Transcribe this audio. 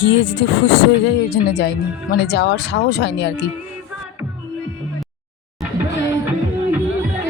গিয়ে যদি ফুস হয়ে যায়, ওই জন্য যাইনি, মানে যাওয়ার সাহস হয়নি আর কি।